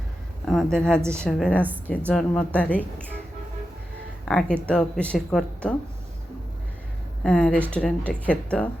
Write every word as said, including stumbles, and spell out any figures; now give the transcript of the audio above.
আমাদের হাজি সাহেবের আজকে জন্ম তারিখ। আগে তো অফিসে করতো, রেস্টুরেন্টে খেত।